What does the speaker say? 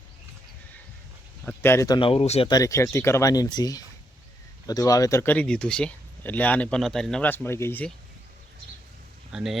અત્યારે તો નવરું છે, અત્યારે ખેતી કરવાની નથી, બધું વાવેતર કરી દીધું છે, એટલે આને પણ અત્યારે નવરાશ મળી ગઈ છે. અને.